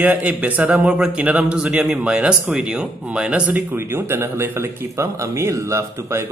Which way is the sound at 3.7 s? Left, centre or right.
Right.